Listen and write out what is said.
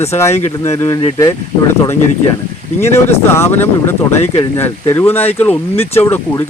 ധനസഹായം കിട്ടുന്നതിന് വേണ്ടിയിട്ട് ഇവിടെ തുടങ്ങിയിരിക്കുകയാണ്. ഇങ്ങനെ ഒരു സ്ഥാപനം ഇവിടെ തുടങ്ങിക്കഴിഞ്ഞാൽ തെരുവ് നായ്ക്കൾ ഒന്നിച്ചവിടെ കൂടി.